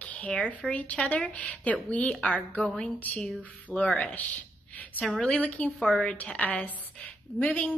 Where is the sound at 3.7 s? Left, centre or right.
Left.